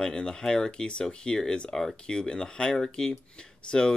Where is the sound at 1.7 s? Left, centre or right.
Centre.